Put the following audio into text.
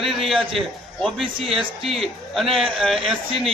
કરી રહ્યા છે. ઓબીસી, એસટી અને એસસીની.